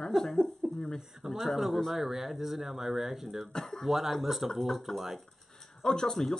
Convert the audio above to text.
I understand. You hear me? I'm laughing over my reaction. This is now my reaction to what I must have looked like. Oh, trust me, you'll